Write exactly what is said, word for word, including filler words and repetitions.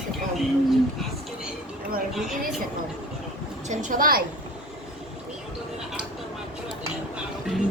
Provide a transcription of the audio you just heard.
আমার রুটি দিছে খাও। বুঝছেন সবাই?